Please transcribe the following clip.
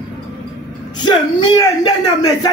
C'est mieux ndenge na mesa.